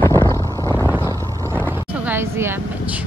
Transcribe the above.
So guys, ये MH।